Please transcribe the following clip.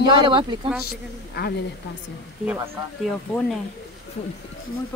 Yo le voy a explicar. Hable despacio. Tío Fune.